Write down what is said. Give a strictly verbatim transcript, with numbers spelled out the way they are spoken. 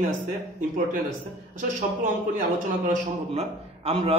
আছে, ইম্পর্টেন্ট আছে। আসলে সবগুলো অঙ্ক নিয়ে আলোচনা করা সম্ভব না। আমরা।